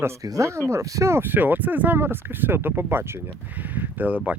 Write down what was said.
Заморозки, все, все, оце заморозки, все, до побачення. Телебачення.